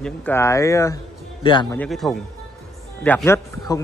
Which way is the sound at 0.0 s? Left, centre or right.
Centre.